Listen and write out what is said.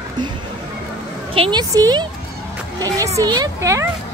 Can you see? Can you see it there?